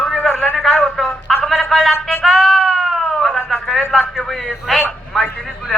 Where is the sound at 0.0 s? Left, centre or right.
Centre.